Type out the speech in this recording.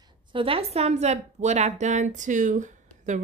So that sums up what I've done to the